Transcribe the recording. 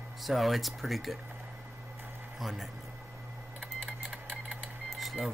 So it's pretty good on that note. Slow.